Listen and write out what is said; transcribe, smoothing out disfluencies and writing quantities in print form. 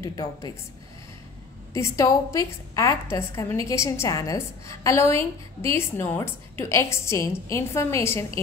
Into topics. These topics act as communication channels, allowing these nodes to exchange information.